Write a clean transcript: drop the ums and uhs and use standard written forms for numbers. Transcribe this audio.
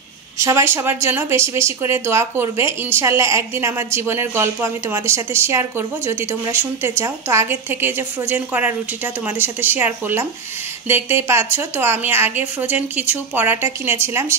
সবাই সবার জন্য বেশি বেশি করে দোয়া করবে। ইনশাল্লাহ একদিন আমার জীবনের গল্প আমি তোমাদের সাথে শেয়ার করব, যদি তোমরা শুনতে চাও। তো আগের থেকে যে ফ্রোজেন করা রুটিটা তোমাদের সাথে শেয়ার করলাম, দেখতেই পাচ্ছ। তো আমি আগে ফ্রোজেন কিছু পরাটা কিনেছিলাম।